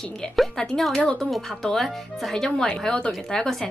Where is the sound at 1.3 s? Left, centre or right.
Centre.